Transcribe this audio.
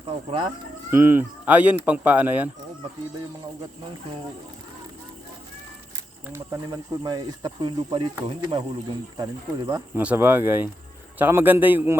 Okra? Ah, yun, pang paano yan? Oo, matibay yung mga ugat nun. So, kung mataniman ko, may stop ko yung lupa dito, hindi mahulog yung tanim ko, di ba? Nga sa bagay. Tsaka maganda yung kung